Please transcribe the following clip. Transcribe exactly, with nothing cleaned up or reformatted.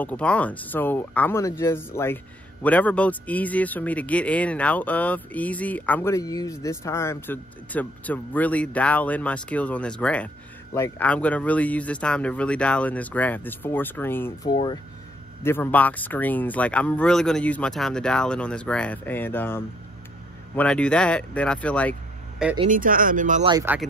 Local ponds. So I'm gonna just like whatever boat's easiest for me to get in and out of easy, I'm gonna use this time to, to, to really dial in my skills on this graph. Like I'm gonna really use this time to really dial in this graph, this four screen, four different box screens. Like I'm really gonna use my time to dial in on this graph. And um, when I do that, then I feel like at any time in my life, I can